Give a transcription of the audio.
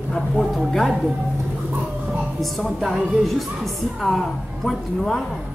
Apôtre Gad. Ils sont arrivés jusqu'ici à Pointe-Noire.